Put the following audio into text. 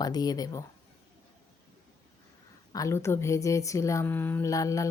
দিয়ে দেব। আলু তো ভেজেছিলাম লাল লাল।